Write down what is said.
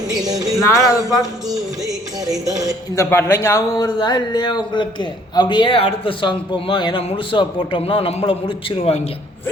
நான் அதை பார்த்து இந்த பாட்டெலாம் ஞாபகம் வருதா இல்லையா உங்களுக்கு? அப்படியே அடுத்த சாங் போமா, ஏன்னா முழுசாக போட்டோம்னா நம்மளை முடிச்சிருவாங்க.